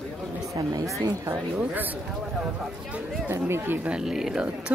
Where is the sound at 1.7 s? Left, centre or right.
Right.